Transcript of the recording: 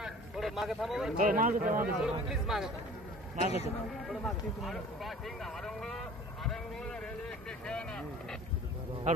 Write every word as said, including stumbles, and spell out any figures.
थोडं मागे थांबा. हो, मागं मागं. प्लीज मागे. मागं. थोडं मागे.